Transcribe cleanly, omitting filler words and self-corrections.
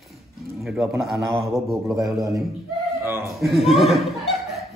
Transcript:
সেইটো আপোনাৰ আনাও হ'ব, বৌক লগাই হ'লেও আনিম। অঁ।